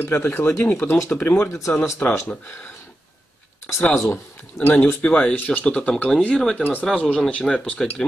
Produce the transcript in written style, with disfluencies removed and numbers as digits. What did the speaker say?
Прятать в холодильник, потому что примордится она страшно. Сразу, она не успевая еще что-то там колонизировать, она сразу уже начинает пускать.